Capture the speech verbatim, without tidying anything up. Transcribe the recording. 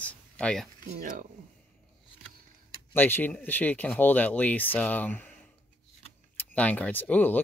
Oh yeah. No. Like she she can hold at least um nine cards. Ooh, look.